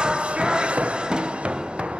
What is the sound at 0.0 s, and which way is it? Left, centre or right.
Music, right.